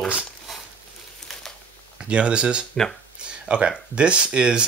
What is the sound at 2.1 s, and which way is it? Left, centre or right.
Speech, right.